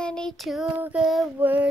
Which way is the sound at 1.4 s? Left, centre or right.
Right.